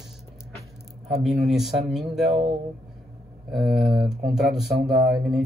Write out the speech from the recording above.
Rabino Nissan Mindel, com tradução da eminente